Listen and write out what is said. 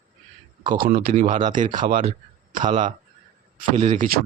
কখনো তিনি রাতের খাবার থালা ফেলে রেখে ছুটে।